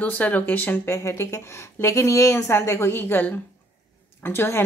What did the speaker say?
दूसरा लोकेशन पे है, ठीक है। लेकिन ये इंसान देखो, ईगल जो है।